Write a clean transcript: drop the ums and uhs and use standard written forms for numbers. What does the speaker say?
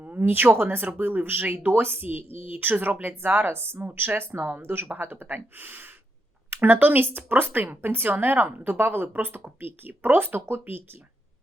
Нічого не зробили вже й досі, і чи зроблять зараз, ну, чесно, дуже багато питань. Натомість простим пенсіонерам додали просто копійки, просто копійки.